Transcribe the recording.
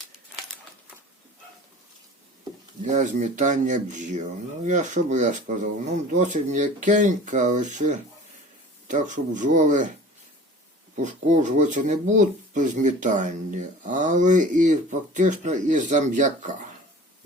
Для змітання бджіл. Ну, я що би я сказав? Ну, досить м'якенька, але ще так, щоб бджоли пошкоджуватися не будуть при змітанні, але і фактично і зам'яка.